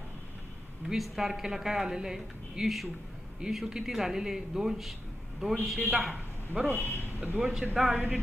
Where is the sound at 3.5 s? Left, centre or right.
Centre.